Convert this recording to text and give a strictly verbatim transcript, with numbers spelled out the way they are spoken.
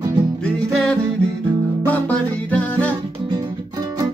Dee da dee dee da ba ba dee da da.